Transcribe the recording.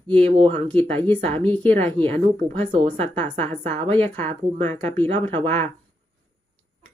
Ye vohaṃ kittayissāmi, girāhi anupubbaso. Sattasahassā va yakkhā, bhummā kāpilavatthavā.